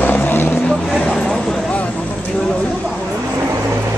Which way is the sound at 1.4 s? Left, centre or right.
Centre.